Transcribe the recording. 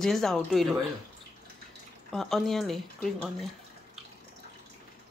ဂျင်းစာကိုတွေ့လို့ onion လေ green onion။